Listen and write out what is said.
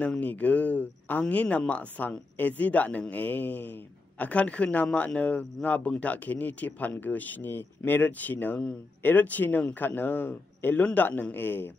nìgø angí namaq svng èzí daqnønge. Vkvt høq namaq nø ngà bø̀ng taqkèní tiqpv̀n gø shvni mèrøtshìnøng. Èrøtshìnøng kvt nø èlún daqnønge.